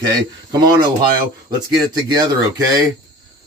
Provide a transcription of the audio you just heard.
Okay? Come on, Ohio. Let's get it together, okay?